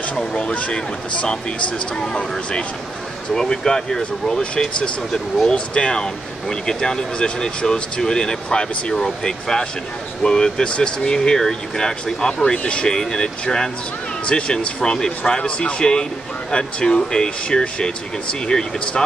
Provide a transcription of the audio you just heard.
Roller shade with the Somfy system motorization. So what we've got here is a roller shade system that rolls down, and when you get down to the position, it shows to it in a privacy or opaque fashion. Well, with this system here, you can actually operate the shade and it transitions from a privacy shade into a sheer shade. So you can see here, you can stop.